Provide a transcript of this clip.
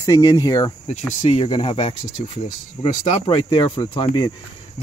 Thing in here that you see you're going to have access to for this. We're going to stop right there for the time being.